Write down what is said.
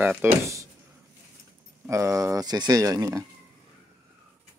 cc ya ini ya.